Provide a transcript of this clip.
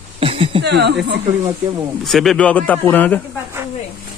Então. Esse clima aqui é bom. Você bebeu água de Itapuranga?